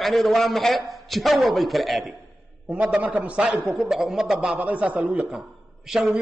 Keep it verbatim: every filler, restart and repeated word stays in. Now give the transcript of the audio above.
Macnaheedu waa maxay? Jiho walbay kala aadeen. Ummadda marka musaa'ibku ku dhaco, ummadda baabaday saasaa lagu yaqaan. Shan wiil.